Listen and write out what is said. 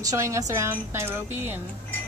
Showing us around Nairobi and.